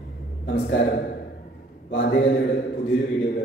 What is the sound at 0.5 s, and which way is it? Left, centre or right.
A woman's voice, left.